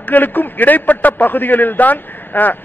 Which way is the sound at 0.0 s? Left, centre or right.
Left.